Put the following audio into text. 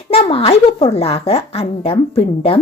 நம் ஆய்வுப் பொருளாக அண்டம், பிண்டம்,